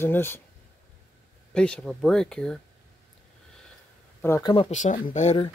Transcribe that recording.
This piece of a brick here, but I've come up with something better.